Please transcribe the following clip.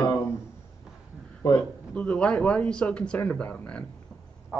But Why are you so concerned about him, man?